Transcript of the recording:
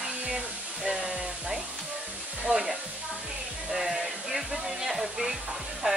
Nei. Oh yeah. Give Virginia a big hug.